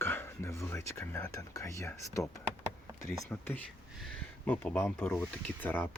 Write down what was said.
Невеличка м'ятинка є. Стоп. Тріснутий. Ну, по бамперу такі царапки.